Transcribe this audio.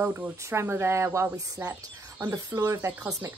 World will tremor there while we slept on the floor of their cosmic.